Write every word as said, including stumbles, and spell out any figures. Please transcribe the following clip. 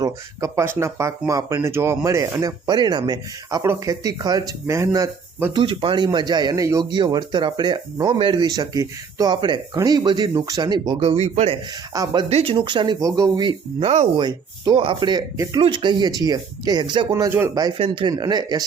કપાસના પાકમાં આપણને જોવા મળે અને પરિણામે આપણો ખેતી ખર્ચ, મહેનત બધું જ પાણીમાં જાય અને યોગ્ય વળતર આપણે ન મેળવી શકીએ તો આપણે ઘણી બધી નુકસાની ભોગવવી પડે. આ બધી જ નુકસાની ભોગવવી ન હોય તો આપણે એટલું જ કહીએ છીએ કે હેક્ઝાકોનાઝોલ, બાયફેન્થ્રીન અને.